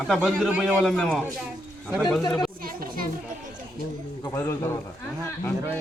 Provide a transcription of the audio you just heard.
అంతా బతుకు పోయే వాళ్ళం మేము. అంతా బతుకు. ఇంకా 10 రోజుల తర్వాత.